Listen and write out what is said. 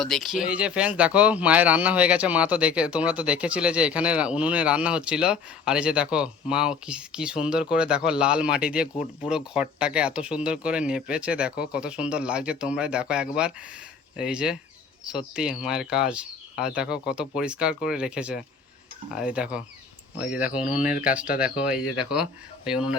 দেখি। এই যে ফ্রেন্ডস দেখো, মায়ের রান্না হয়ে গেছে। মা তো দেখে, তোমরা তো দেখেছিলে যে এখানে উনুনে রান্না হচ্ছিল। আর এই যে দেখো মা কি কি সুন্দর করে দেখো লাল মাটি দিয়ে পুরো ঘরটাকে এত সুন্দর করে নেপেছে। দেখো কত সুন্দর লাগছে, তোমরাই দেখো একবার। এই যে সত্যি মায়ের কাজ। আর দেখো কত পরিষ্কার করে রেখেছে। আর এই দেখো, ওই যে দেখো উনুনের কাজটা দেখো, এই যে দেখো ওই উনুনে।